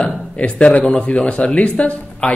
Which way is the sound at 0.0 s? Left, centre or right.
Left.